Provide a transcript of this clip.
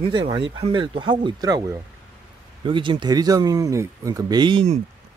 굉장히 많이 판매를 또 하고 있더라고요. 여기 지금 대리점이, 그러니까 메인.